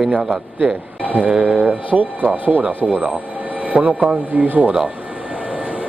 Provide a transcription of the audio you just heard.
に上がって、そっか、そうだそうだ。この感じ、そうだ。